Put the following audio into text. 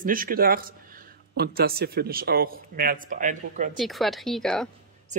Nicht gedacht. Und das hier finde ich auch mehr als beeindruckend. Die Quadriga.